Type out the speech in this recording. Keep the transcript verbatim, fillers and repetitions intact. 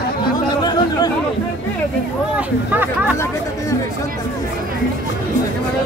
Lo que pasa es que esta tiene reacción tardísima.